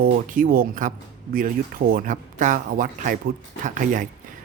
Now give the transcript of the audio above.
ธิวงศ์ครับวีรยุทโธครับเจ้าอาวาสไทยพุทธคยา